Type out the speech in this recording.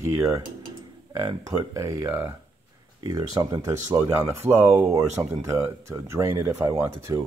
Here and put a either something to slow down the flow or something to drain it if I wanted to.